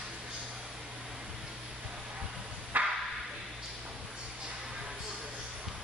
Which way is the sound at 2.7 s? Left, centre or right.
Right.